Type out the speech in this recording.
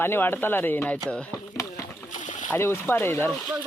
पाणी वाढताला रे, नाही तर आधी उसपा रे इधर.